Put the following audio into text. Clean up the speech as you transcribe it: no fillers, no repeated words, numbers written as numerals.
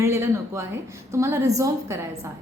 नको आहे, तुम्हाला रिझॉल्व्ह करायचं आहे.